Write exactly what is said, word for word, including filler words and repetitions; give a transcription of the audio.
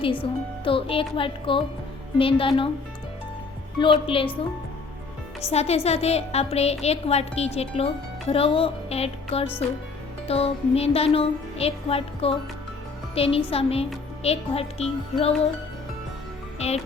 તો એક વાટકો મેંદાનો લોટ લેશું. સાથે સાથે આપણે એક વાટકી જેટલો રવો એડ કરશું. તો મેંદાનો એક વાટકો, તેની સામે એક વાટકી રવો એડ.